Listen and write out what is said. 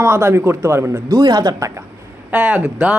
দামাদামি করতে পারবেন না। 2000 টাকা একদম।